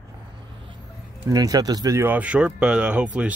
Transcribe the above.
I'm going to cut this video off short, but hopefully